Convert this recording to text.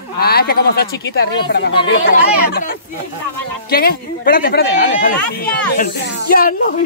Ah, es que como está chiquita, arriba para abajo, arriba para abajo. ¿Quién es? Espérate, espérate, dale, dale. Ya no.